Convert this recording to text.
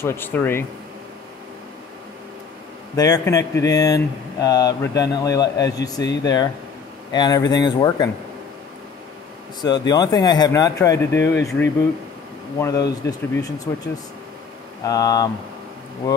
Switch 3. They are connected in redundantly, as you see there, and everything is working. So the only thing I have not tried to do is reboot one of those distribution switches.